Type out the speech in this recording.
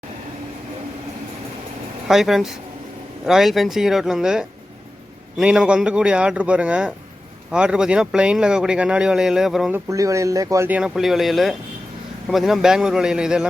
Hi friends, Royal fancy ஈரோட்டிலேருந்து இன்றைக்கி நமக்கு வந்துருக்கக்கூடிய order பாருங்கள். ஆர்டர் பார்த்தீங்கன்னா ப்ளைனில் இருக்கக்கூடிய கண்ணாடி வளையல், அப்புறம் வந்து புள்ளி வளையல், குவாலிட்டியான புள்ளி வளையல், அப்புறம் பார்த்தீங்கன்னா பெங்களூர் வளையல், இதெல்லாம்.